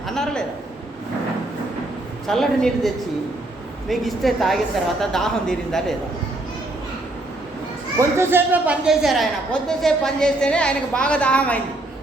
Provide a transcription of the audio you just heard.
అన్నారా లేదా? చల్లటి నీళ్ళు తెచ్చి మీకు ఇస్తే తాగిన తర్వాత దాహం తీరిందా లేదా? కొంచెంసేపే పనిచేశారు ఆయన. కొంచెంసేపు పని చేస్తేనే ఆయనకు బాగా దాహం అయింది.